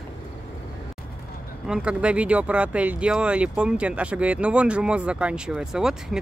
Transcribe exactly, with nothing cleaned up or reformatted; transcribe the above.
Вон, когда видео про отель делали, помните, Наташа говорит, ну вон же мост заканчивается. Вот.